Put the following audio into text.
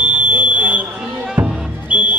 Thank you.